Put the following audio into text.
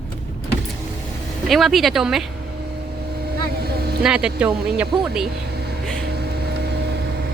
เอ็งว่าพี่จะจมไหม น่าจะจม น่าจะจม เอ็งอย่าพูดดิ